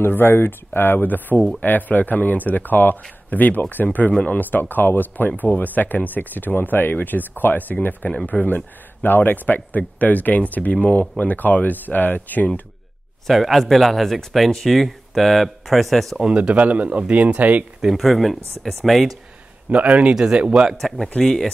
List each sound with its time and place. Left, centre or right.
0.0 s speech: left
13.3 s speech: centre
16.3 s speech: right
17.8 s speech: centre
19.7 s speech: right
21.2 s speech: centre